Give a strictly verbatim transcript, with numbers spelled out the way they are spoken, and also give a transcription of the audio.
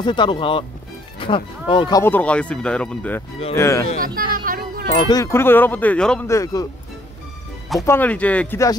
맛을 따로 가, 어, 가보도록 하겠습니다, 여러분들. 예. 어, 그리고 여러분들, 여러분들 그 먹방을 이제 기대하시.